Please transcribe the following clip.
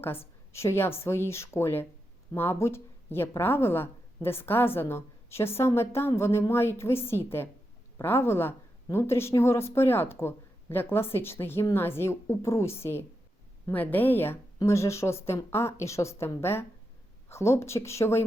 Що я в своїй школі. Мабуть, є правила, де сказано, що саме там вони мають висіти. Правила внутрішнього розпорядку для класичних гімназій у Прусії. Медея між 6 А і 6 Б, хлопчик, що.